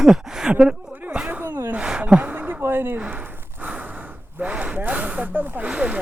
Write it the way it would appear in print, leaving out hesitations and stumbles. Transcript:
ഒരു വീഴൊക്കെ അങ്ങ് വീണു, അല്ലായിരുന്നെങ്കിൽ പോയേനായിരുന്നു. പെട്ടെന്ന് പയ്യല്ലേ.